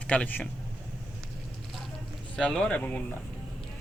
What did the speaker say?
Collection, salwar এবং ওড়না।